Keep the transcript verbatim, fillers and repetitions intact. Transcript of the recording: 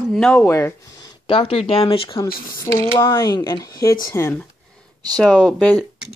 Nowhere, Doctor Damage comes flying and hits him. So,